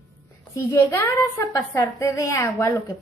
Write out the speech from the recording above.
Si llegaras a pasarte de agua, lo que